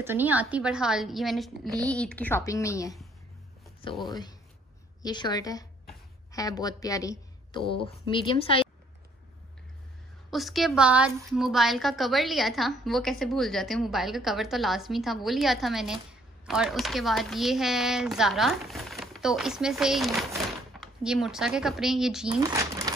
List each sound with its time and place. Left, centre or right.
0.0 s a woman's voice: centre
4.1 s a woman's voice: centre
10.3 s a woman's voice: centre